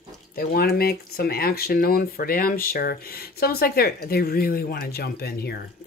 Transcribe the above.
They want to make some action known for damn sure. It's almost like they really want to jump in here.